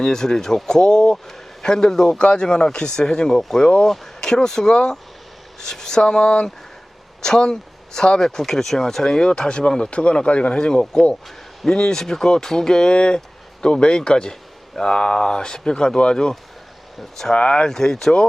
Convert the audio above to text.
미니수리 좋고 핸들도 까지거나 기스 해진 거 없고요. 키로수가 14만 1409km 주행한 차량이고 다시방도 트거나 까지거나 해진 거 없고 미니 스피커 두 개에 또 메인까지. 야, 스피커도 아주 잘 돼 있죠.